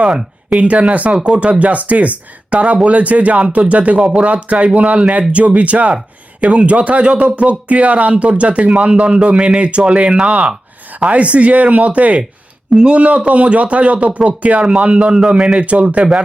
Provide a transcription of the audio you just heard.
International court of justice, তারা বলেছে যে আন্তর্জাতিক অপরাধ ট্রাইব্যুনাল ন্যায্য বিচার এবং যথাযথ প্রক্রিয়ার আন্তর্জাতিক মানদণ্ড মেনে চলে না। আইসিজে এর মতে ন্যূনতম যথাযথ প্রক্রিয়ার মানদণ্ড মেনে চলতে ব্যর্থ।